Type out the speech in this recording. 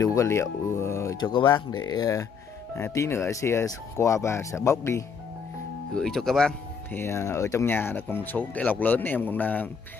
Đủ vật liệu cho các bác để tí nữa xe qua và sẽ bốc đi gửi cho các bác. Thì ở trong nhà là còn một số cái lọc lớn em cũng đang.